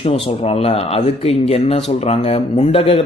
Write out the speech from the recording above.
சொல்கிறோம்ல, அதுக்கு இங்கே என்ன சொல்கிறாங்க? முண்டக.